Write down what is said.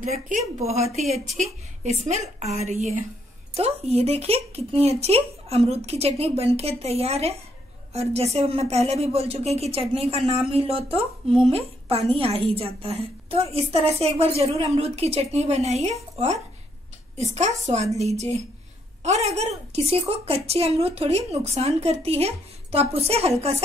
अदरक की बहुत ही अच्छी स्मेल आ रही है। तो ये देखिए कितनी अच्छी अमरूद की चटनी बनके तैयार है। और जैसे मैं पहले भी बोल चुकी हूँ कि चटनी का नाम ही लो तो मुंह में पानी आ ही जाता है। तो इस तरह से एक बार जरूर अमरूद की चटनी बनाइए और इसका स्वाद लीजिए। और अगर किसी को कच्ची अमरूद थोड़ी नुकसान करती है तो आप उसे हल्का सा